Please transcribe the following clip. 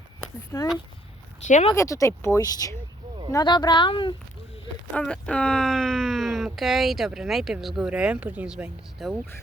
Czy ja mogę tutaj pójść? No dobra. Okej, dobra, najpierw z góry, później z dołu.